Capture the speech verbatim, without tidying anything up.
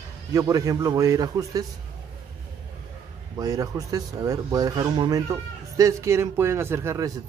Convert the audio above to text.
Yo, por ejemplo, voy a ir a ajustes. Voy a ir a ajustes, a ver, voy a dejar un momento. Ustedes quieren, pueden hacer hard reset.